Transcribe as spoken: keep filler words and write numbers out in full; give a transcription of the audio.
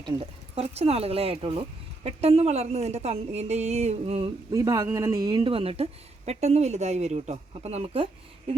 ഉണ്ട്. കുറച്ച് നാളുകളെ ആയിട്ടുള്ളൂ. പെട്ടെന്ന് വളർന്ന് ഇതിന്റെ തണ്ട്, ഇതിന്റെ ഈ ഉം, ഈ ഭാഗം ഇങ്ങനെ നീണ്ടു വന്നിട്ട് പെട്ടെന്ന് വലുതായി വരും കേട്ടോ. അപ്പം നമുക്ക് ഇത്.